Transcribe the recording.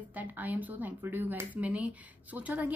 That I am so thankful to you guys. मैंने सोचा था कि।